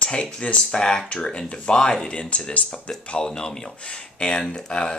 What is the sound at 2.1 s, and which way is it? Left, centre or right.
Speech, left.